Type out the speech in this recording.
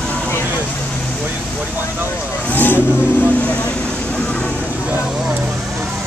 What do you want to know?